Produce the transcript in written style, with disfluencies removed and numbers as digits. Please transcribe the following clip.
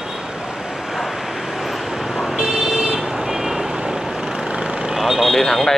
Đó, còn đi thẳng đây.